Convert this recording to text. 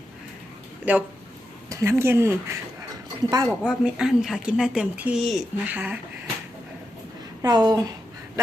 เดี๋ยว น้ำเย็น คุณป้าบอกว่าไม่อั้นค่ะ กินได้เต็มที่นะคะ เรา